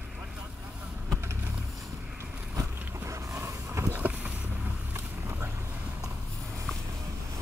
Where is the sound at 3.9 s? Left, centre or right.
Right.